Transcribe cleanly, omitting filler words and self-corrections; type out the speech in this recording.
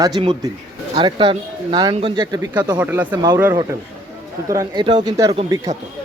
নাজিমুদ্দিন। আরেকটা নারায়ণগঞ্জে একটা বিখ্যাত হোটেল আছে, মাউরার হোটেল। সুতরাং এটাও কিন্তু এরকম বিখ্যাত।